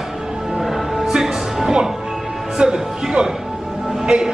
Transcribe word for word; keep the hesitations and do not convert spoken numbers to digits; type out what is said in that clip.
Six, come on. Seven, keep going. Eight.